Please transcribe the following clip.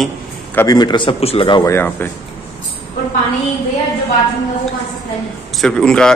का भी मीटर सब कुछ लगा हुआ है यहाँ पे। और पानी भैया जो बाथरूम है वो कहाँ से? सिर्फ उनका।